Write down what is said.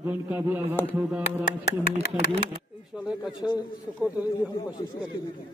का भी आगाज होगा और आज के मैच का भी इंशाअल्लाह एक अच्छे स्कोर देने की हम कोशिश करेंगे।